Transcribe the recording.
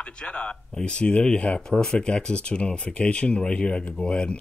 Like you see there, you have perfect access to notification. Right here, I could go ahead and